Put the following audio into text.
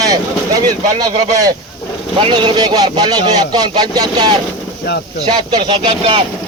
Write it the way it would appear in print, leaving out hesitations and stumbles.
26, 50 रुपये, 50 रुपये एक वार, 50, 51, 75, 76, 77.